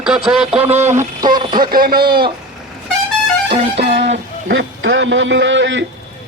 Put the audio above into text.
কাছে কোনো উত্তর থাকে না, কিন্তু মিথ্যা মামলায়।